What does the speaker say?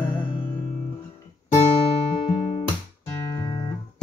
(no speech)